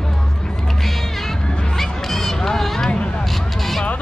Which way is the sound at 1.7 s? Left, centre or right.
Centre.